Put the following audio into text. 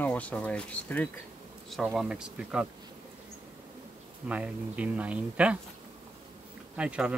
O să vă explic sau v-am explicat mai dinainte. Aici avem.